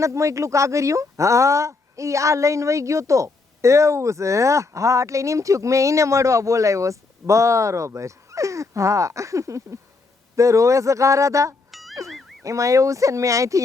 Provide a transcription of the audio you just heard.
નથી મોકલું કાગળિયું? હા. એ આ લઈને વહી ગયો તો. એવું છે હે? હા, એટલે એને એમ થયું કે મેં એને મળવા બોલાવ્યો છે. બરોબર. હા. તે રોવે છે કા રાધા? એમાં એવું છે ને, મેં અહીંથી.